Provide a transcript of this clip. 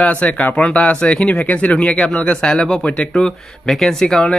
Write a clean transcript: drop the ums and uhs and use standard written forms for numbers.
আছে, কাৰ্পেণ্টাৰ আছে। এইখিনি ভেকেঞ্চি ধুনীয়াকৈ আপোনালোকে চাই ল'ব। প্ৰত্যেকটো ভেকেঞ্চিৰ কাৰণে।